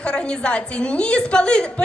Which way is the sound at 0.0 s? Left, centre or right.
Centre.